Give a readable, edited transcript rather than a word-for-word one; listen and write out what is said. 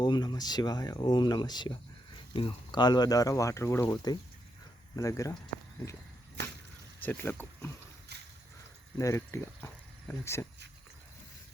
ఓం నమ శివాయ, ఓం నమ శివాయ. ఇగో కాలువ ద్వారా వాటర్ కూడా పోతాయి మా దగ్గర. ఇట్లా చెట్లకు డైరెక్ట్గా కనెక్షన్.